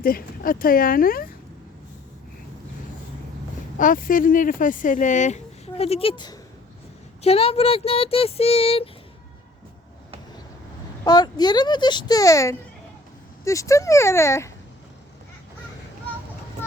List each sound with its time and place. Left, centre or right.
0.0 s speech: left
3.8 s speech: left
11.0 s speech: centre